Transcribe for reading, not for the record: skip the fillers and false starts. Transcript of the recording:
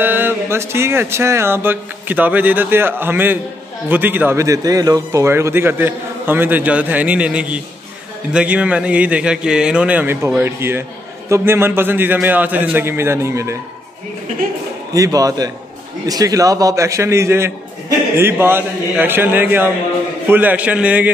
बस ठीक है, अच्छा है। यहाँ पर किताबें दे देते हैं हमें, खुद ही किताबें देते हैं लोग, प्रोवाइड खुद ही करते हैं, हमें तो इजाज़त है नहीं लेने की। ज़िंदगी में मैंने यही देखा कि इन्होंने हमें प्रोवाइड किया है, तो अपने मनपसंद चीज़ें हमें आज तक ज़िंदगी में इधर नहीं मिले, यही बात है। इसके ख़िलाफ़ आप एक्शन लीजिए, यही बात है, एक्शन लेंगे हम, फुल एक्शन लेंगे।